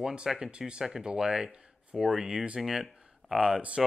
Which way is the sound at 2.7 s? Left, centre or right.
Centre.